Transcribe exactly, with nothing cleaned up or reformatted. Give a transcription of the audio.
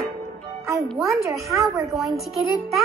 I wonder how we're going to get it back.